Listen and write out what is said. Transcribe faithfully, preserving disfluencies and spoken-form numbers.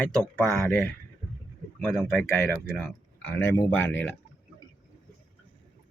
ตกปลาเด้ บ่ต้องไปไกลดอกพี่น้องเอาในหมู่บ้านนี่ล่ะ